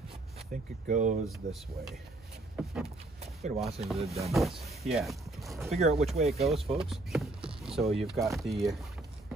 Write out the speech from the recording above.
I think it goes this way. Been a while since I've done this. Yeah, figure out which way it goes, folks. So you've got the